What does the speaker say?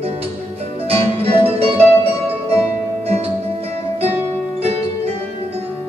(no speech)